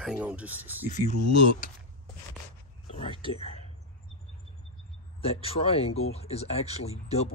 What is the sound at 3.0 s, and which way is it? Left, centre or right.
Whispering, centre.